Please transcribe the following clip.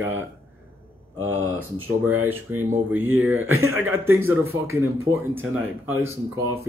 Got some strawberry ice cream over here. I got things that are fucking important tonight. Probably some coffee.